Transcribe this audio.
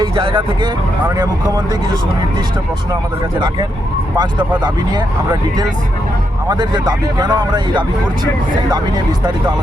এই জায়গা থেকে মাননীয় মুখ্যমন্ত্রী কিছু সুনির্দিষ্ট প্রশ্ন আমাদের কাছে রাখেন। 5 দফা দাবি নিয়ে আমরা ডিটেলস আমাদের যে দাবি, কেন আমরা এই দাবি করছি, সেই দাবি নিয়ে বিস্তারিত আলোচনা।